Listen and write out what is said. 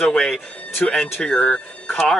A way to enter your car.